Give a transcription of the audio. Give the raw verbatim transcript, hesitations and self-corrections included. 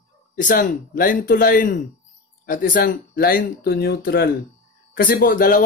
Isang line to line at isang line to neutral. Kasi po dalawa.